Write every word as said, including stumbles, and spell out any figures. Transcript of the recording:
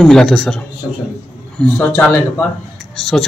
मिला था सर? शौचालय। शौचालय के पास। शौचालय।